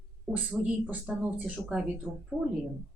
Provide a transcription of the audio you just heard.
У своїй постановці «Шукай вітру в полі»